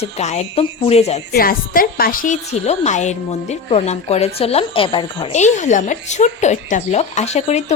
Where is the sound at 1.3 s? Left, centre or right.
Left.